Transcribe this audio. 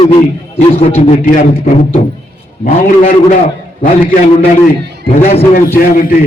తీసుకొచ్చింది టీఆర్ఎస్ ప్రభుత్వం. మామూలు వాడు కూడా రాజకీయాలు ఉండాలి, ప్రజాసేవలు చేయాలంటే.